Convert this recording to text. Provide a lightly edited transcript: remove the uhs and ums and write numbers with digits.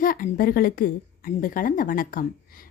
அன்பர்களுக்கு அன்பு கலந்த வணக்கம்.